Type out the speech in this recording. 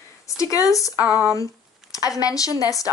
Stickers. I've mentioned their stuff.